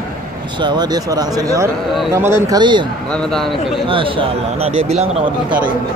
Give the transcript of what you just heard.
Masya Allah, dia seorang senior. Ramadan Karim. Ramadan Karim. Masya Allah. Nah, dia bilang Ramadan Karim.